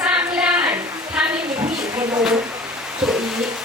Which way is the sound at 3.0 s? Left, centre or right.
Centre.